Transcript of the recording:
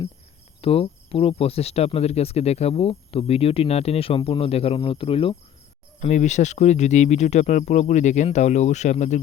তো পুরো প্রসেসটা আপনাদেরকে আজকে দেখাবো। তো ভিডিওটি না টেনে সম্পূর্ণ দেখার অনুরোধ রইল। আমি বিশ্বাস করি যদি এই ভিডিওটি আপনারা পুরোপুরি দেখেন তাহলে অবশ্যই আপনাদের।